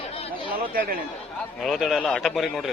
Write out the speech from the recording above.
42. 42 ಎಲ್ಲ ಆಟ ಮರಿ ನೋಡ್ರಿ.